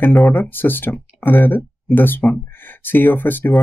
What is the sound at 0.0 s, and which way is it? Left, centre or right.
Speech, left.